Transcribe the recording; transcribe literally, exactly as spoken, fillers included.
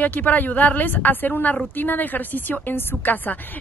Aquí para ayudarles a hacer una rutina de ejercicio en su casa.